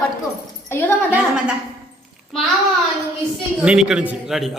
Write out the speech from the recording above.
పట్టుకో. అయ్యో. నేను ఇక్కడ నుంచి రెడీ.